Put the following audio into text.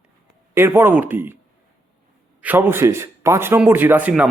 এর পরবর্তী সর্বশেষ 5 নম্বর যে রাশির নাম।